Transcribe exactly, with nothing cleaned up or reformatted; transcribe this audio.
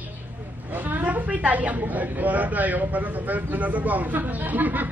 Dapat pa itali ang buhok. Wala tayo, pala kapag pinadabang.